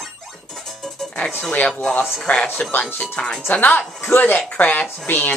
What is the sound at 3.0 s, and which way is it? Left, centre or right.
Speech, left.